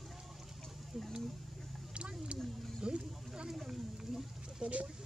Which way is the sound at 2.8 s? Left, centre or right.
Right.